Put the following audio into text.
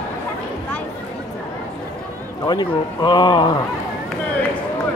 Dai, Nico. Ah.